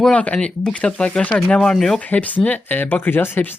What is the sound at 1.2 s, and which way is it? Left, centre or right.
Speech, left.